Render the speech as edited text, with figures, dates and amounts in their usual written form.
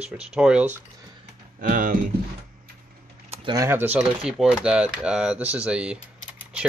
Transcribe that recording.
For tutorials. Then I have this other keyboard that this is a